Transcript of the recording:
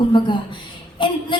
Kumbaga. And